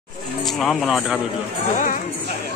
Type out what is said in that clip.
हाँ, बना वीडियो।